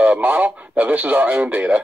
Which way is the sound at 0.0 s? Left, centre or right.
Centre.